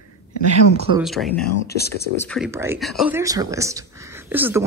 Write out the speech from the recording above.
And I have them closed right now just because it was pretty bright. Oh, there's her list. This is the one.